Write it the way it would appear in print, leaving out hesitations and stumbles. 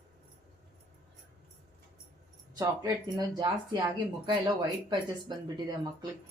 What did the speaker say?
Chocolate ತಿನ್ನೋದು ಜಾಸ್ತಿ ಆಗಿ ಮುಖ ಎಲ್ಲ ವೈಟ್ ಪ್ಯಾಚಸ್ ಬಂದ್ಬಿಟ್ಟಿದೆ ಮಕ್ಳಿಗೆ.